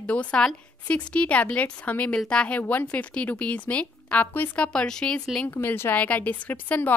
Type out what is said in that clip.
2 साल। 60 टैबलेट्स हमें मिलता है 150 रुपीज़ में। आपको इसका परचेज लिंक मिल जाएगा डिस्क्रिप्शन बॉक्स।